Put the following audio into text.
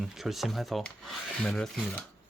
결심해서 구매를 했습니다.